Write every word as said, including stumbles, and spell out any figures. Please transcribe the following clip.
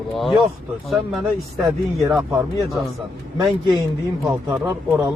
Yoxdur. Sən mənə istədiyin yerə aparmayacaqsan. Mən geyindiyim paltarlar oralı.